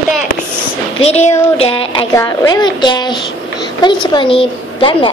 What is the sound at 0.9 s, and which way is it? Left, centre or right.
Speech, left.